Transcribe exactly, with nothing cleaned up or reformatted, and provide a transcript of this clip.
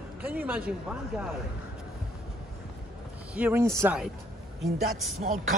Can you imagine one guy here inside, in that small car?